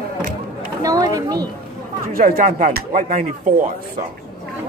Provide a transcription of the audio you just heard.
No older than me. Like 94, so.